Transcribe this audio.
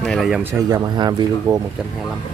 Này là dòng xe Yamaha Virago 125.